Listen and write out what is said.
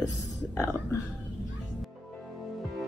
Out.